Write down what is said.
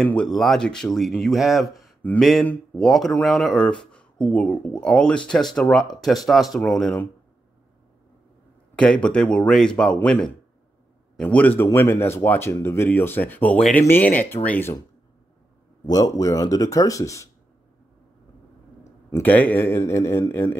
With logic should lead. And you have men walking around the earth who were all this testosterone in them. Okay, but they were raised by women. And what is the women that's watching the video saying? Well, where the men at to raise them? Well, we're under the curses. Okay, and